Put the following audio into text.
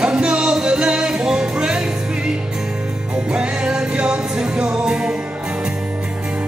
I know the life won't break me when I got to go.